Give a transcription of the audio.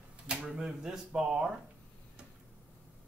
You remove this bar.